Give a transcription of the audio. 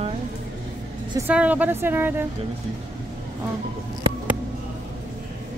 See sorrel over the center right there? Let me see. Oh.